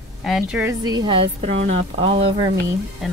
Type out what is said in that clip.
And Jersey has thrown up all over me and